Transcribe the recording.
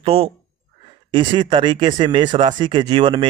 तो इसी तरीके से मेष राशि के जीवन में।